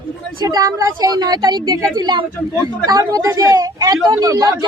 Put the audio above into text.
সেটা আমরা সেই 9 তারিখ দেখেছিলাম। তার মধ্যে যে এত নির্লজ্জ।